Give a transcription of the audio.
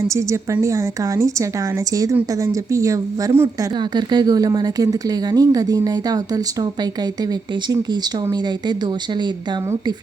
మంచిది చెప్పండి. కానీ చటాన చేదు ఉంటుందని చెప్పి ఎవ్వరు ముట్టారు. కాకరకాయ గోల మనకెందుకులే కానీ ఇంకా దీన్ని అయితే అవతల స్టవ్ పైకి అయితే పెట్టేసి ఇంక ఈ స్టవ్ మీద అయితే దోశలు వేద్దాము. టిఫిన్.